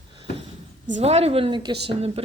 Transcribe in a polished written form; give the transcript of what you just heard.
Зварювальники ще не